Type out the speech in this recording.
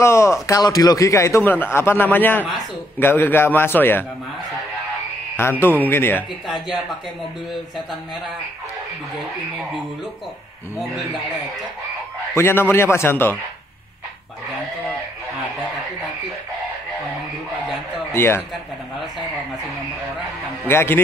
Kalau di logika itu apa namanya? Masuk. Nggak masuk ya? Nggak masuk. Hantu mungkin ya. Kita aja pakai mobil setan merah di ini dulu kok. Mobil nggak lecet. Punya nomornya Pak Janto? Pak Janto ada, tapi nanti ngomong dulu Pak Janto. Iya. Kan kadang-kadang saya kalau ngasih nomor orang tanpa Nggak gini.